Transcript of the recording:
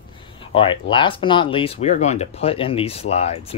All right, last but not least, we are going to put in these slides.